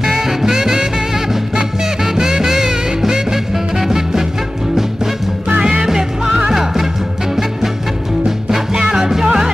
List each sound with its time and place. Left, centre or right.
0.0 s music: centre
5.6 s music: right
8.5 s music: centre